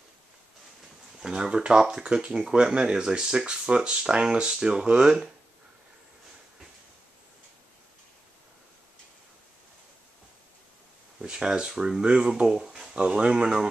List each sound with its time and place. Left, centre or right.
1.2 s speech: centre
11.1 s speech: centre
12.9 s speech: right